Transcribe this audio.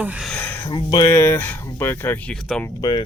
Б, как их там, Б.